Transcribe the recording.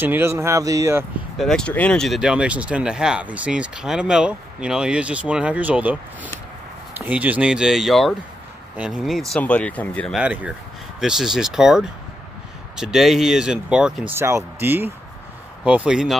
He doesn't have the that extra energy that Dalmatians tend to have. He seems kind of mellow. You know, he is just 1.5 years old though. He just needs a yard, and he needs somebody to come get him out of here. This is his card. Today he is in Bark in South D. Hopefully he